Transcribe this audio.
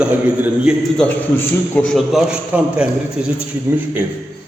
Daha qeyd edirəm, 7 daş kürsü, qoşa daş, tam təmiri təzə tikilmiş ev.